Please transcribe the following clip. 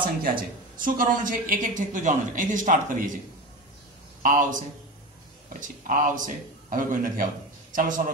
સંખ્યા છે. શું કરવાનું છે? એક એક ઠેકતું જવાનું છે. અહીંથી સ્ટાર્ટ કરીએ છીએ. આ આવશે, પછી આ આવશે, હવે કોઈ નથી આવતું. ચાલો. સર્વ.